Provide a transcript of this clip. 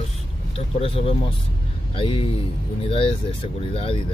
Entonces por eso vemos ahí unidades de seguridad y de